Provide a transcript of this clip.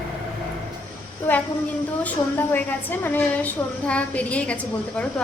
তো এখন কিন্তু সন্ধ্যা হয়ে গেছে, মানে সন্ধ্যা পেরিয়েই গেছে বলতে পারো। তো।